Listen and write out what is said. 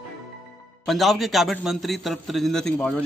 पंजाब के कैबिनेट मंत्री तृप्त राजिंदर सिंह बाजवा।